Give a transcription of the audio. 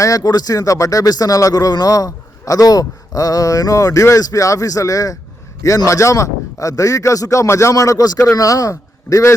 ನ್ಯಾಯ ಕೊಡಿಸ್ತೀನಿ ಅಂತ ಬಟ್ಟೆ ಬಿಸ್ತಾನಲ್ಲ ಗುರುವನು. ಅದು ಏನೋ DYSP ಆಫೀಸಲ್ಲಿ ಏನು ಮಜಾ ದೈಹಿಕ ಸುಖ ಮಜಾ ಮಾಡೋಕ್ಕೋಸ್ಕರನಾ DYS.